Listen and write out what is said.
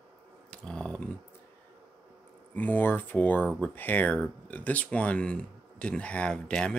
More for repair. This one didn't have damage.